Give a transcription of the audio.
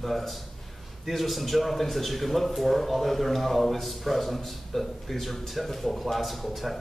But these are some general things that you can look for, although they're not always present, but these are typical classical